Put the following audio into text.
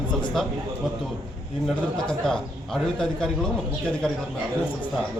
ಸಲ್ಲಿಸ್ತಾ ಮತ್ತು ಈ ನಡೆದಿರ್ತಕ್ಕಂಥ ಆಡಳಿತಾಧಿಕಾರಿಗಳು ಮತ್ತು ಮುಖ್ಯಾಧಿಕಾರಿಗಳನ್ನು ಅಭಿನಂದನೆ ಸಲ್ಲಿಸ್ತಾ.